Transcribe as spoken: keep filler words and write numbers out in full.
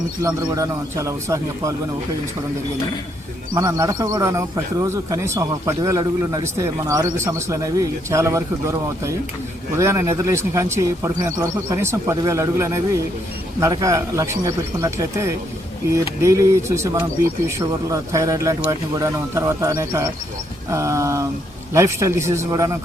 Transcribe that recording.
మిత్రులందరూ కూడాను చాలా ఉత్సాహంగా పాల్గొని ఉపయోగించుకోవడం జరిగింది. మన నడక కూడాను ప్రతిరోజు కనీసం ఒక పదివేల అడుగులు నడిస్తే మన ఆరోగ్య సమస్యలు అనేవి చాలా వరకు దూరం అవుతాయి. ఉదయాన్నే నిద్రలేసిన కాంచి పడుకునేంత వరకు కనీసం పదివేల అడుగులు అనేవి నడక లక్ష్యంగా పెట్టుకున్నట్లయితే, ఈ డైలీ చూసి మనం బీపీ, షుగర్లు, థైరాయిడ్ లాంటి వాటిని కూడాను, తర్వాత అనేక life style disease కూడాను.